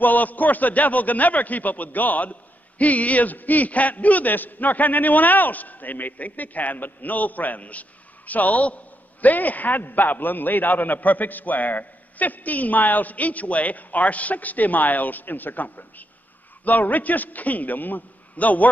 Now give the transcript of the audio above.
Well, of course, the devil can never keep up with God. He can't do this, nor can anyone else. They may think they can, but no, friends. So they had Babylon laid out in a perfect square, 15 miles each way, or 60 miles in circumference. The richest kingdom the world.